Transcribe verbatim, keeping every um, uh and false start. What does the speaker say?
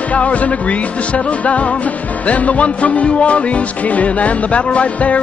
Hours and agreed to settle down. Then the one from New Orleans came in, and the battle right there.